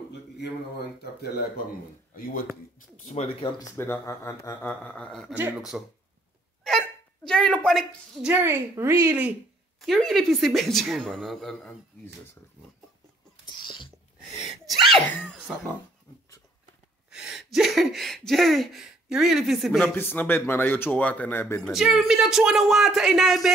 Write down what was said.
You know, man, stop tell lie for me, man. You what? Somebody can piss bed and it look so. Then Jerry look on it. Jerry, really? You really piss in bed, Jerry? Cool, man. And Jesus, man. Jerry! Stop now. Jerry, you really piss in bed? Me not piss in the bed, man. You throw water in the bed. Jerry, me not throw no water in the bed.